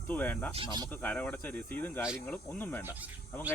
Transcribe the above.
വേണ്ട, നമുക്ക് കരമടച്ച രസീതും കാര്യങ്ങളും ഒന്നും വേണ്ട. അപ്പം.